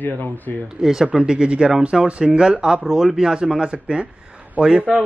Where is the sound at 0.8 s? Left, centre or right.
Centre.